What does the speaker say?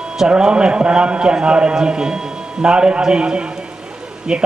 चरणों में प्रणाम किया नारद जी के। नारद जी ये।